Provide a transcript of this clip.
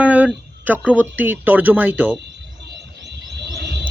Chakraborty তর্জমায়িত।